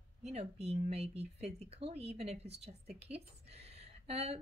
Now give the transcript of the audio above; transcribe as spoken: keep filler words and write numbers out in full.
you know, being maybe physical, even if it's just a kiss. Uh,